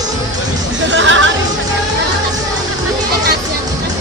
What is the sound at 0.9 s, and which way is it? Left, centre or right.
Chatter, right.